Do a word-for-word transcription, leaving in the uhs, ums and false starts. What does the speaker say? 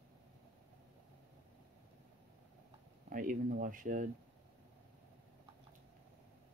Alright, even though I should.